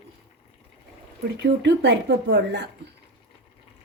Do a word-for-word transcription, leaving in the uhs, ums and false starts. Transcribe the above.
பிடிச்சி விட்டு பருப்பை போடலாம்.